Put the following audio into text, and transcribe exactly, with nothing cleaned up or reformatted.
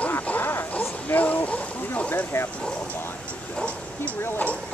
He does. No, you know, that happens a lot with them. He really.